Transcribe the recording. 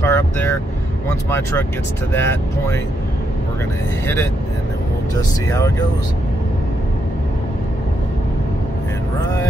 Car up there. Once my truck gets to that point, we're gonna hit it and then we'll just see how it goes. And right